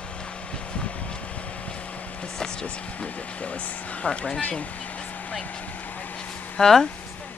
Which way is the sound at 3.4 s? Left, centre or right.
Left.